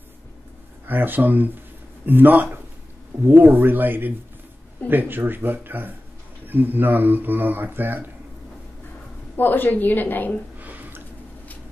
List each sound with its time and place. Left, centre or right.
0.8 s speech: right
9.4 s a woman's voice: left
10.6 s a sound: right